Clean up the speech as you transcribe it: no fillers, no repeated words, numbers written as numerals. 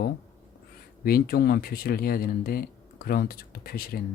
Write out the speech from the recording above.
왼쪽만 표시를 해야 되는데 그라운드 쪽도 표시를 했네.